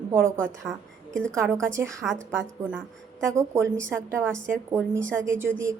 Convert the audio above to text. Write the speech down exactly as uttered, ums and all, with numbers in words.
বড় কথা, কিন্তু কারো কাছে হাত পাতবো না। দেখো কলমি শাকটাও আসছে, আর কলমি শাকে যদি।